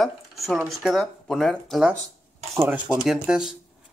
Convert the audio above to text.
Solo nos queda poner las correspondientes.